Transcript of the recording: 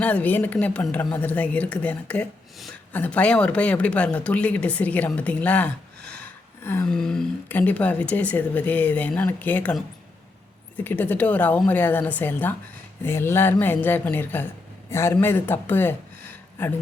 அது வேணுக்குன்னே பண்ணுற மாதிரி தான் இருக்குது எனக்கு. அந்த பையன், ஒரு பையன் எப்படி பாருங்கள் துள்ளிக்கிட்டு சிரிக்கிறான் பார்த்தீங்களா? கண்டிப்பாக விஜய் சேதுபதி இதை என்னென்னு கேட்கணும். இது கிட்டத்தட்ட ஒரு அவமரியாதான செயல் தான். இதை எல்லாருமே என்ஜாய் பண்ணியிருக்காங்க. யாருமே இது தப்பு அப்படின்னு.